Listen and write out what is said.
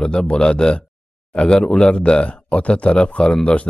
Bo'ladi. Agar ularda ota taraf qarindoshlar.